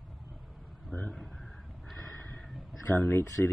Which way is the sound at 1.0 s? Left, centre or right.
Centre.